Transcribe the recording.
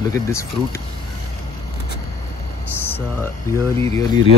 Look at this fruit. It's really, really, really.